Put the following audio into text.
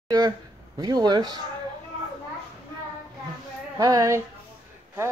Your viewers. Hi.